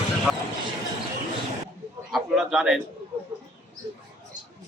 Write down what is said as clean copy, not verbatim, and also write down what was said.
আপনারা জানেন।